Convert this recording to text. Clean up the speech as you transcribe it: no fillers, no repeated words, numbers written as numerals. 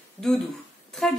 Doudou. Très